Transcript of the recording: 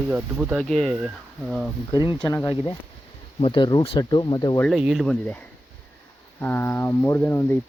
ಈಗ ಅದ್ಭುತವಾಗಿ ಗರಿನೂ ಚೆನ್ನಾಗಾಗಿದೆ ಮತ್ತು ರೂಟ್ ಸೆಟ್ಟು ಮತ್ತು ಒಳ್ಳೆ ಈಲ್ಡ್ ಬಂದಿದೆ. ಮೋರ್ ದೆನ್ ಒಂದು.